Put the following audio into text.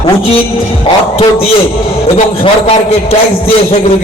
উচিত অর্থ দিয়ে এবং সরকারকে ট্যাক্স দিয়ে সেগুলো।